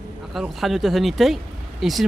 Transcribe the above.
Aqa rux tḥanut-a tanita, isin.